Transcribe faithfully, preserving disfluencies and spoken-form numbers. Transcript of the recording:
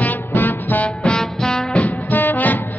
(no speech)